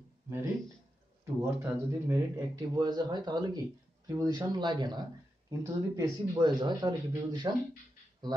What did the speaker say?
Married to. অর্থাৎ যদি married active ভয়েসে হয় তাহলে কি প্রিপোজিশন লাগে না, কিন্তু যদি প্যাসিভ ভয়েস হয় তাহলে কি প্রিপোজিশন।